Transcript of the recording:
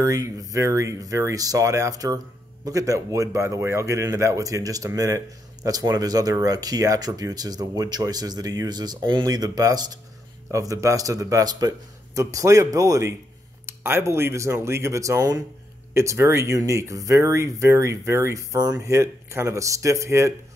Very, very, very sought after. Look at that wood, by the way. I'll get into that with you in just a minute. That's one of his other key attributes, is the wood choices that he uses. Only the best of the best of the best. But the playability, I believe, is in a league of its own. It's very unique. Very, very, very firm hit, kind of a stiff hit.